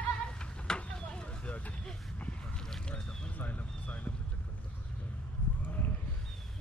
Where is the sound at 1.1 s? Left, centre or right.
Left.